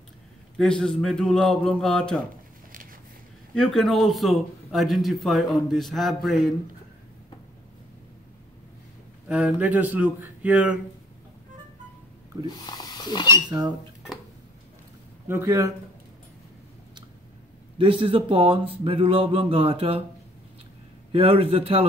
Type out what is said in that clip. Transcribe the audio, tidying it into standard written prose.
This is medulla oblongata. You can also identify on this half brain. And let us look here. Could you take this out? Look here. This is the pons, medulla oblongata. Here is the thalamus.